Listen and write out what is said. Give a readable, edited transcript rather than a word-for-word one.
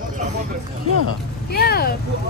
Yeah. Yeah.